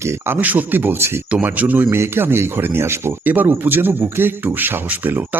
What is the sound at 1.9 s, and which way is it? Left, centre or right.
Speech, right.